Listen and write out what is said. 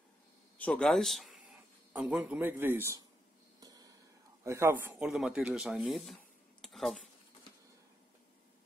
So guys, I'm going to make these. I have all the materials I need. I have